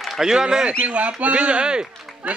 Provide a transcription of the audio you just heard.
Ayúdale. Qué guapa. Niño, ey.